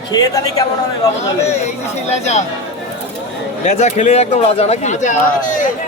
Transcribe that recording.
খেয়ে তাহলে কেমন হবে বাবু তাহলে? এই যে সেই লেজা। লেজা খেলে একদম রাজা নাকি?